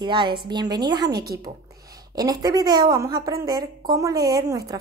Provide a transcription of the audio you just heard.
Felicidades, bienvenidas a mi equipo. En este video vamos a aprender cómo leer nuestra